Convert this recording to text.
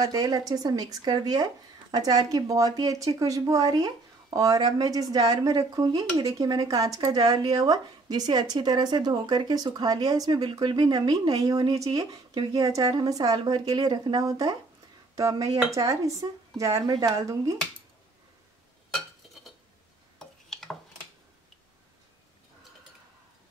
तेल अच्छे से मिक्स कर दिया है। अचार की बहुत ही अच्छी खुशबू आ रही है। और अब मैं जिस जार में रखूँगी, ये देखिए मैंने कांच का जार लिया हुआ, जिसे अच्छी तरह से धो करके सुखा लिया। इसमें बिल्कुल भी नमी नहीं होनी चाहिए क्योंकि अचार हमें साल भर के लिए रखना होता है। तो अब मैं ये अचार इस जार में डाल दूँगी।